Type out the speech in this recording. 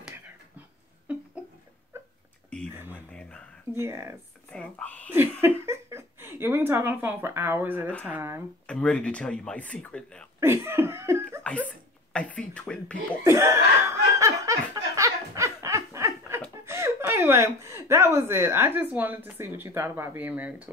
Even when they're not. Yes. So. Yeah, we can talk on the phone for hours at a time. I'm ready to tell you my secret now. I see twin people. Anyway, that was it. I just wanted to see what you thought about being married to